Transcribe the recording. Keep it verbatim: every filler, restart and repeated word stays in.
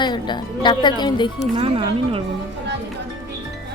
ওটা ডাক্তারকে আমি দেখি। না না, আমি নড়বো না।